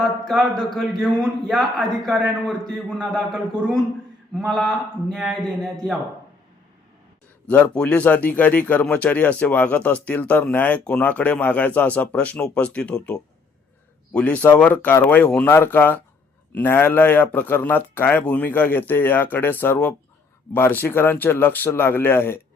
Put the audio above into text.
तात्काळ दखल घेऊन या अधिकाऱ्यांवरती गुन्हा दाखल करून मला न्याय देण्यात यावा. जर पोलीस अधिकारी, कर्मचारी असे वागत असतील तर न्याय कोणाकडे मागायचा असा प्रश्न उपस्थित होतो. पोलिसावर कारवाई होणार का? न्यायालय या प्रकरणात काय भूमिका घेते याकडे सर्व बार्शीकरांचे लक्ष लागले आहे.